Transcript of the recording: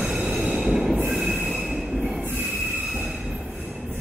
(no speech)